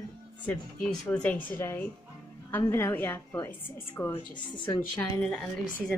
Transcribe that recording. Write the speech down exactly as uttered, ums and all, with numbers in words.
It's a beautiful day today. I haven't been out yet, but it's, it's gorgeous. The sun's shining and Lucy's in.